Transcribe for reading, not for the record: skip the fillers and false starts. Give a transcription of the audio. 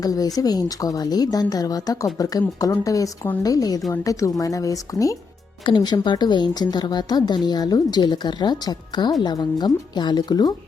వేసి వేయించుకోవాలి. దాని తర్వాత కొబ్బరికాయ ముక్కలు ఉంటే వేసుకోండి, లేదు అంటే తురుమైనా వేసుకుని ఒక నిమిషం పాటు వేయించిన తర్వాత ధనియాలు, జీలకర్ర, చెక్క, లవంగం, యాలకులు.